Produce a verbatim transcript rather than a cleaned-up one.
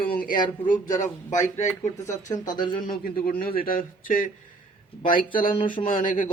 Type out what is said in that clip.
এবং air proof. যারা bike ride করতে চাচ্ছেন, তাদের জন্য কিন্তু গুড নিউজ। এটা হচ্ছে বাইক চালানোর সময় অনেকে।